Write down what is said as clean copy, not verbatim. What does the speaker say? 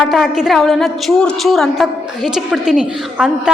ಆಟ ಹಾಕಿದರೆ ಅವಳನ್ನು ಚೂರು ಚೂರು ಅಂತ ಹಿಚಕ್ಬಿಡ್ತೀನಿ ಅಂತ.